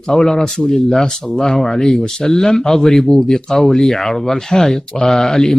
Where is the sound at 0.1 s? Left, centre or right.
Centre.